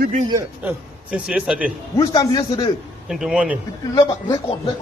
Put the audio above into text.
You been here? Since yesterday. Which time yesterday? In the morning. 11, record, record.